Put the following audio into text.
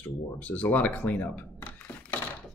Works. There's a lot of cleanup.